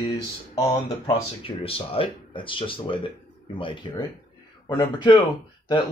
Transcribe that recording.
Is on the prosecutor's side. That's just the way that you might hear it. Or number two, that